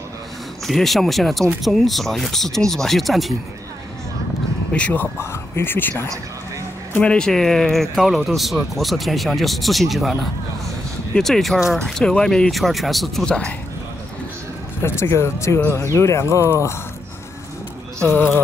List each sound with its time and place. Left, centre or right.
0.7 s speech: centre
4.7 s speech: centre
5.3 s speech: left
7.0 s speech: centre
11.1 s speech: centre
13.2 s speech: centre
14.8 s speech: left
15.9 s speech: left
18.0 s speech: left